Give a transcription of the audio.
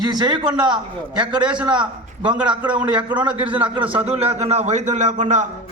ఈ చేయకుండా ఎక్కడేసిన గొంగడు అక్కడే ఉండి, ఎక్కడున్న గిరిజన అక్కడ చదువు లేకుండా, వైద్యం లేకుండా.